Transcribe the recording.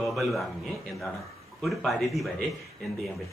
Global warming എന്താണ് ഒരു പരിധി വരെ എന്ത് ചെയ്യാൻ പറ്റും?